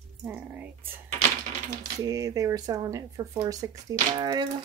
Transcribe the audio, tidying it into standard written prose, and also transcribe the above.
All right, let's see, they were selling it for $4.65.